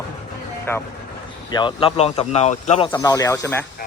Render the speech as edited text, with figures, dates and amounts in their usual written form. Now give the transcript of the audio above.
ครับ เดี๋ยวรับรองสำเนารับรองสำเนาแล้วใช่ไหม